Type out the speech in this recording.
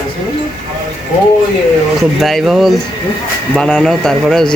খুব ব্যয়বহুল বানানো, তারপরেও।